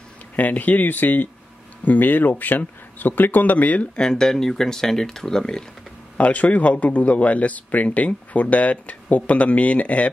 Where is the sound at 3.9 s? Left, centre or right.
Centre.